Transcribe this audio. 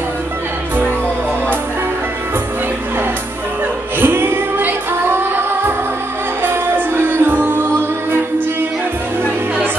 Here we are as in olden days.